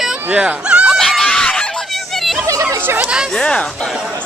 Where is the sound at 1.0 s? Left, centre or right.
Centre.